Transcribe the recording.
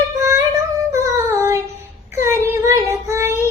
പാടുമ്പോൾ കരിവള.